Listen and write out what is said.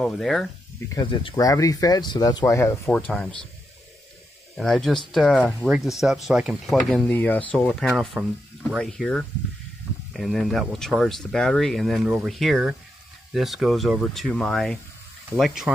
Over there because it's gravity fed, so that's why I have it 4 times. And I just rigged this up so I can plug in the solar panel from right here, and then that will charge the battery. And then over here, this goes over to my electronic.